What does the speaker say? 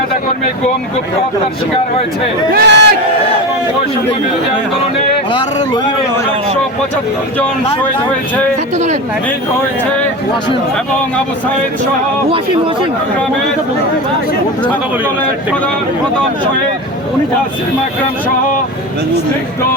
নেতাকর্মী গুম, গুপ্ত হত্যার শিকার হয়েছে এবং বৈষম্য বিরোধী আন্দোলনে 175 জন শহীদ হয়েছে, নিহত হয়েছে এবং আবু সাইদ সহ চট্টগ্রামের ছাত্রদলের প্রথম শহীদ ওয়াসিম আকরাম সহ স্নিগ্ধ।